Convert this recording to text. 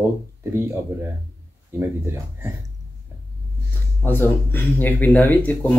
Dabei, aber immer wieder, ja. Also, ich bin David, ich komme.